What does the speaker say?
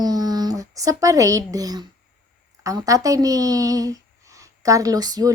Sa parade, ang tatay ni Carlos Yulo.